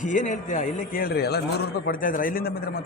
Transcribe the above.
ಏನು ಹೇಳ್ತೀಯಾ? ಇಲ್ಲೇ ಕೇಳ್ರಿ, ಎಲ್ಲ 100 ರೂಪಾಯಿ ಪಡ್ತಾ ಇದ್ರ. ಎಲ್ಲಿಂದ ಬಂದ್ರೆ?